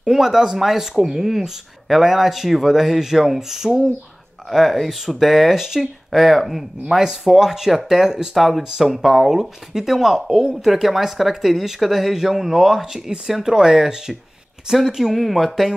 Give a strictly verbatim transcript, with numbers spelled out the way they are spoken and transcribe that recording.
Uma das mais comuns, ela é nativa da região sul é, e sudeste, é, mais forte até o estado de São Paulo, e tem uma outra que é mais característica da região norte e centro-oeste, sendo que uma tem